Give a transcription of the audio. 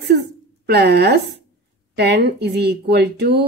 Plus 10 is equal to.